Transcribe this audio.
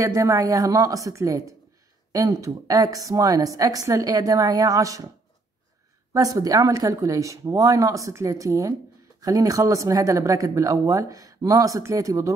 قد معي إياها؟ ناقص 3 into x minus x لل A قد معي إياها؟ 10. بس بدي اعمل calculation، y ناقص 30، خليني اخلص من هذا ال bracket بالأول، ناقص 3 بضرب.